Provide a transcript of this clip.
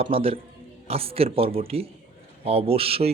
আপনাদের আজকের পর্বটি অবশ্যই।